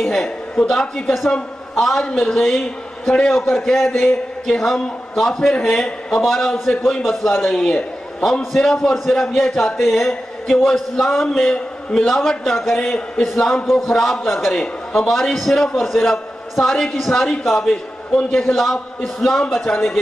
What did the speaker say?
हैं। खुदा की कसम, आज मिर्ज़ई खड़े होकर कह दे कि हम काफिर हैं, हमारा उनसे कोई मसला नहीं है। हम सिर्फ और सिर्फ ये चाहते हैं कि वो इस्लाम में मिलावट ना करें, इस्लाम को ख़राब ना करें। हमारी सिर्फ और सिर्फ सारी की सारी काविश उनके खिलाफ इस्लाम बचाने के।